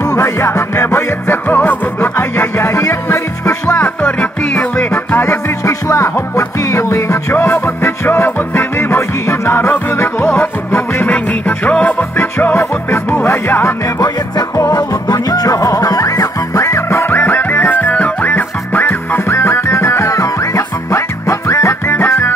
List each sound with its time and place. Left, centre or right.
0.0 s music: left
3.7 s music: centre
5.1 s music: left
5.7 s music: left
14.0 s music: left